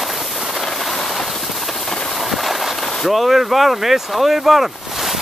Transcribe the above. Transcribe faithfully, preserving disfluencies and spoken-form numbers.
Go all the way to the bottom, Mace. All the way to the bottom.